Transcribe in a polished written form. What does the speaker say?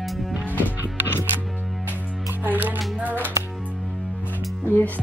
Ahí ya no hay nada. Y